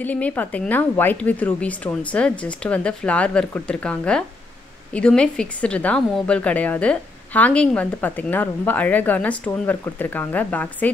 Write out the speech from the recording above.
இதுலேயுமே பார்த்தீங்கன்னா white with ruby stones, just வந்து ஃப்ளார் ஒர்க் கொடுத்துருக்காங்க. இதுவுமே ஃபிக்ஸ்டு தான், மூவபிள் கிடையாது. ஹேங்கிங் வந்து பார்த்திங்கன்னா ரொம்ப அழகான ஸ்டோன் ஒர்க் கொடுத்துருக்காங்க. Back side.